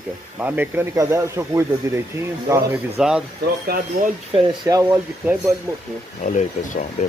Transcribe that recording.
Mas a mecânica dela, o senhor cuida direitinho, carro revisado. Trocado óleo diferencial, óleo de câmbio, óleo de motor. Olha aí, pessoal.